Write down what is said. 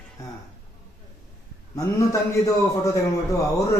ಹಾಂ, ನನ್ನ ತಂಗಿದು ಫೋಟೋ ತಗೊಂಡ್ಬಿಟ್ಟು ಅವರು.